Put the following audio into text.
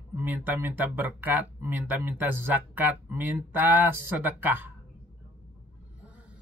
Minta-minta berkat, minta-minta zakat, minta sedekah.